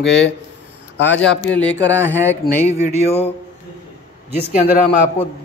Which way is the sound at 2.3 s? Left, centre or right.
Centre.